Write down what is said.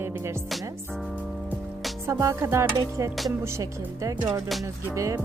Sabaha kadar beklettim bu şekilde. Gördüğünüz gibi.